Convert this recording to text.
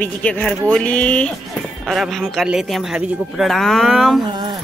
जी के घर होली और अब हम कर लेते हैं भाभी जी को प्रणाम।